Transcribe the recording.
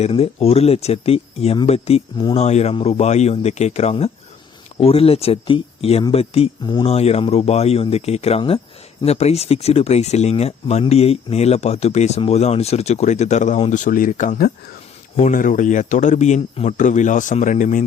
இருந்து 1,83,000 ரூபாய் வந்து கேட்குறாங்க. 1,83,000 ரூபாய் வந்து கேட்குறாங்க. இந்த price fixed price இல்லைங்க. வண்டியை நேரில் பார்த்து பேசும்போது அனுசரித்து குறைத்து தரதாக வந்து சொல்லியிருக்காங்க. ஓனருடைய தொடர்பு எண் மற்றும் விலாசம் ரெண்டுமே.